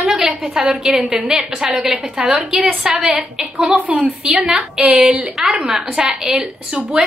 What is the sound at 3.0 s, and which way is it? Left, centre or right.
Speech, right.